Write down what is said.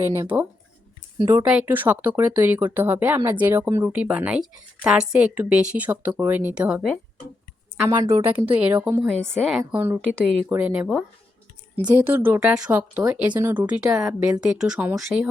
নেব। ডোটা একটু শক্ত করে তৈরি করতে হবে। আমরা যেরকম রুটি বানাই তার চেয়ে একটু বেশি শক্ত করে নিতে হবে। আমার ডোটা কিন্তু এরকম হয়েছে। এখন রুটি তৈরি করে নেব। যেহেতু ডোটা শক্ত, এজন্য রুটিটা বেলতে একটু সমস্যাই।